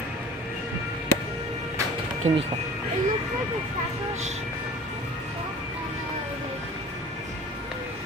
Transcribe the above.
¿Quién dijo? It looks like a sakura.